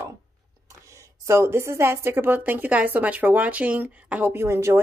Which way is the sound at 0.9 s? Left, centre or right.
Right.